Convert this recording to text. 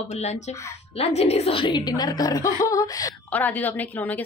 अब lunch, lunch नहीं sorry dinner करो। और आदि तो अपने खिलौनों के।